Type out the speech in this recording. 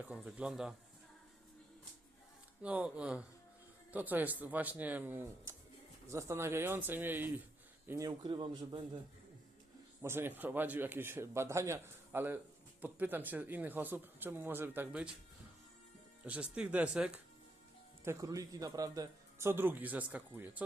Jak on wygląda. No, to co jest właśnie zastanawiające mnie i nie ukrywam, że będę może nie prowadził jakieś badania, ale podpytam się innych osób, czemu może tak być, że z tych desek te króliki naprawdę co drugi zeskakuje. Co